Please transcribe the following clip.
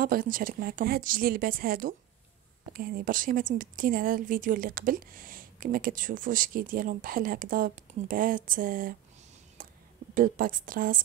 بغيت نشارك معكم هاد الجليلبات هادو، يعني برشيمات مبدلين على الفيديو اللي قبل. كما كتشوفوا الشكل ديالهم بحال هكذا بالتنبات، بال pack strass.